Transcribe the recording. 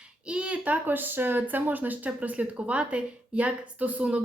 І також це можна ще прослідкувати як стосунок.